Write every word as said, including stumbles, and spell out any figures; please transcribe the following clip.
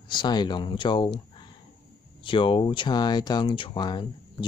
赛龙舟、油菜灯船。